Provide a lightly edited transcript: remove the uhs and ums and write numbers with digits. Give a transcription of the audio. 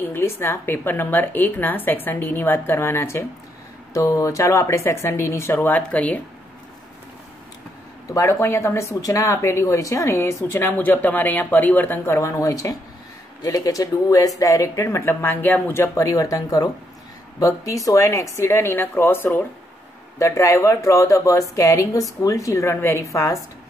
ઇંગ્લિશના paper number 1ના section ડીની વાત કરવાના છે. તો ચાલો, આપણે સેક્શન ડીની શરૂઆત કરીએ. તો બાળકો, અહીંયા તમને સૂચના આપેલી હોય છે અને એ સૂચના મુજબ તમારે અહીંયા પરિવર્તન કરવાનું હોય છે. એટલે કે છે, "Do as directed", મતલબ માંગ્યા મુજબ પરિવર્તન કરો. Bhakti saw an accident in a cross road. The driver drove the bus carrying school children very fast.